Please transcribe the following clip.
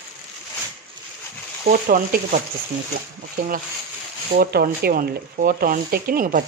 420க்கு purchase பண்ணிக்கலாம். ஓகேங்களா? 420 only. 420க்கு நீங்கள் பர்ச்சேஸ்.